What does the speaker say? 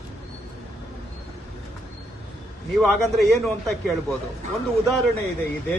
ನೀವು ಹಾಗಂದ್ರೆ ಏನು ಅಂತ ಕೇಳ್ಬೋದು. ಒಂದು ಉದಾಹರಣೆ ಇದೆ ಈ ದೇಶ.